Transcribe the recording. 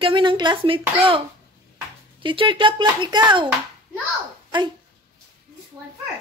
Kami ng classmate ko. Teacher, clap, clap ikaw. No! Ay. This one first.